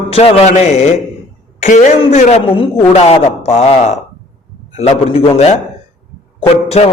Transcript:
கொற்றவனே கேந்திரமும் கூடாதப்பா. நல்லா புரிஞ்சுக்கோங்க. கொற்றவ.